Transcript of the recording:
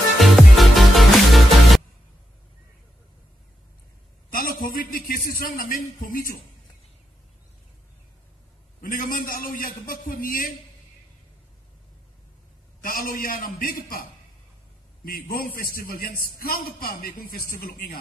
Da·alo COVID-ni cases-rang namen komijok. Unigimin da·alo ia gimikko nie, da·alo ia nambegipa Me·gong Festival, ian skanggipa Me·gong Festival ong·enga.